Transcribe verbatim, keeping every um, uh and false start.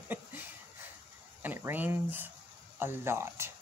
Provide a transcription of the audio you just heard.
And it rains a lot.